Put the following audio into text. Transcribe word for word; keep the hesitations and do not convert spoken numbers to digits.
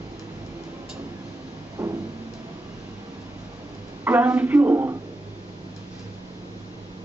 Ground floor.